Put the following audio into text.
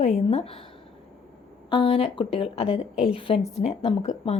പറയുന്ന ആനക്കുട്ടികൾ, അതായത് എലിഫൻസിനെ നമുക്ക്.